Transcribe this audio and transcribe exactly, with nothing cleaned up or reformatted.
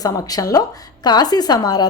సమక్షంలో కాశీ సమారాధన.